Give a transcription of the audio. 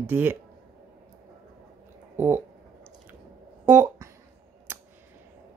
D O O.